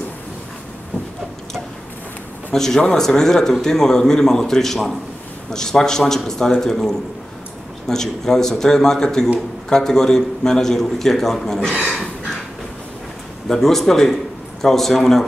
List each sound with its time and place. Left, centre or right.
2.5 s a man's voice: centre
13.5 s a man's voice: centre